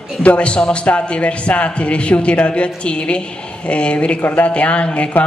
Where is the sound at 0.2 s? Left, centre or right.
Left.